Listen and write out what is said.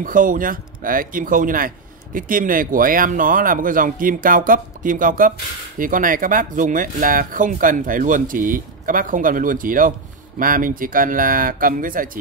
Khâu nhá. Đấy, kim khâu như này. Cái kim này của em nó là một cái dòng kim cao cấp, kim cao cấp. Thì con này các bác dùng ấy là không cần phải luồn chỉ, các bác không cần phải luồn chỉ đâu, mà mình chỉ cần là cầm cái sợi chỉ.